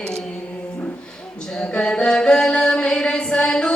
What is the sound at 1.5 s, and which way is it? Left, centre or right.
Chant, centre.